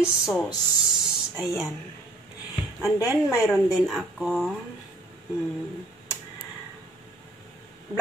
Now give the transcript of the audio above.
Sauce. Ayan. And then, mayroon din ako.